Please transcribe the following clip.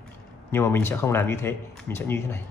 Nhưng mà mình sẽ không làm như thế, mình sẽ như thế này.